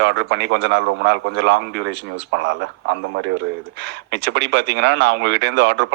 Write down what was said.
Order பண்ணி கொஞ்ச நாள், ரொம்ப நாள், கொஞ்சம் long duration use பண்ணலாம்ல, அந்த மாதிரி ஒரு இது. மிச்சப்படி பார்த்தீங்கன்னா நான் உங்ககிட்டேருந்து ஆர்டர்.